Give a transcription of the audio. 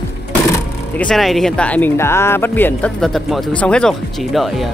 Thì cái xe này thì hiện tại mình đã bắt biển tất tật tật mọi thứ xong hết rồi, chỉ đợi.